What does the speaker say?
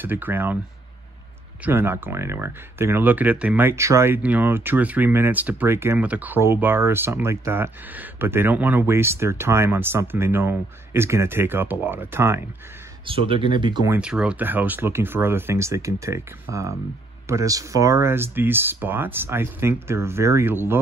To the ground. It's really not going anywhere. They're going to look at it. They might try, 2 or 3 minutes to break in with a crowbar or something like that, but they don't want to waste their time on something they know is going to take up a lot of time. So they're going to be going throughout the house looking for other things they can take. But as far as these spots, I think they're very low.